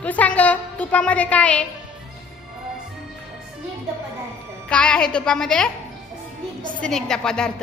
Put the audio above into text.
तू सांग, तुपामध्ये काय आहे? स्निग्ध पदार्थ. काय आहे तुपामध्ये? स्निग्ध पदार्थ.